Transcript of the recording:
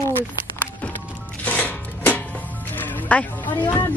Ay.